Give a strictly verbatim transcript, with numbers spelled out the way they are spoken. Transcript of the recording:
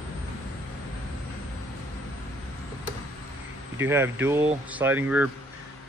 You do have dual sliding rear